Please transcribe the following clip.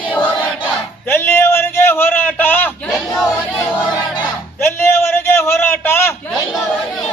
ಎಲ್ಲಿಯವರೆಗೆ ಹೋರಾಟ? ಎಲ್ಲಿಯವರೆಗೆ ಹೋರಾಟ?